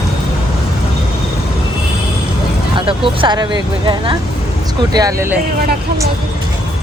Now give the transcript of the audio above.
आता खूप साऱ्या वेगवेगळ्या आहे ना स्कूटी आलेल्या आहे. वडा खाल्ला.